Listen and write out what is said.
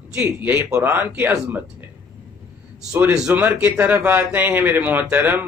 जी, यही कुरान की अजमत है। सूरह ज़ुमर की तरफ आते हैं मेरे मोहतरम।